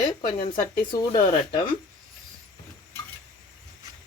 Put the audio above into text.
கொஞ்சம் சட்டி சூடேறட்டும்.